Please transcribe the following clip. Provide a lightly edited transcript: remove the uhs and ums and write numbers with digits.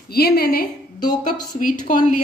ये मैंने 2 cup sweet corn लिया।